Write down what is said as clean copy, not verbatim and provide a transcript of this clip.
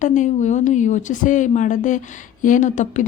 ನೀವು ಏನು ಯೋಚಿಸೇ ಮಾಡದೆ ಏನೋ ತಪ್ಪಿದೆ.